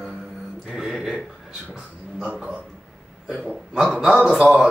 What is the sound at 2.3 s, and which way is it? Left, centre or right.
Speech, right.